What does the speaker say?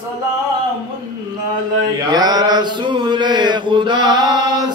सलामुन अलैका। या रसूल खुदा।